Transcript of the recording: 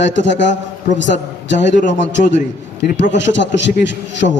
দায়িত্ব থাকা প্রফেসর জাহিদুর রহমান চৌধুরী, যিনি প্রকাশ্য ছাত্র শিবির সহ।